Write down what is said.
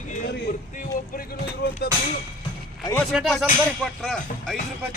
ಪ್ರತಿಯೊಬ್ಬರಿಗೂ ಇರುವಂತದ್ದು 5 ರೂಪಾಯಿ ಕೊಟ್ರ 5 ರೂಪಾಯಿ.